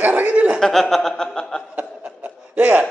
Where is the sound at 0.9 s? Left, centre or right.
Centre.